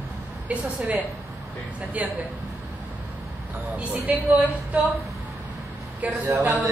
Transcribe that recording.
Eso se ve, ¿se entiende? Y si tengo esto, ¿qué resultado?